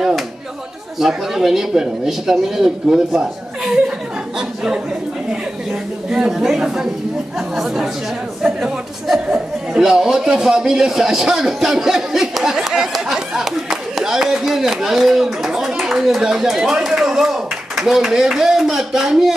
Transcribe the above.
No puede venir, pero ese también es del Club de Fan. La otra familia Sayago también. Ya tiene, ¿Cuál de los dos? Los Ledesma también.